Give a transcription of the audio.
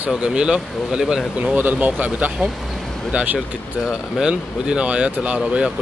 وجميلة، وغالبا هيكون هو ده الموقع بتاعهم بتاع شركة أمان. ودي نوعيات العربية.